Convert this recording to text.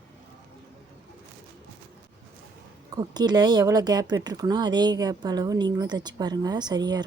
கொக்கியில் எவ்வளோ கேப் விட்டுருக்கணும் அதே கேப் அளவு நீங்களும் தைச்சி பாருங்கள், சரியாக இருக்கும்.